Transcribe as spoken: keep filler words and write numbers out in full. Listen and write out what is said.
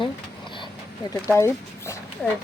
এটা টাইপ।